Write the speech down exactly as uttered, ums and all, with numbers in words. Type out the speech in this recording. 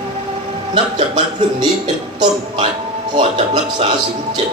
นับจากวันพรุ่งนี้เป็นต้นไปพ่อจะรักษาศีลเจ็ด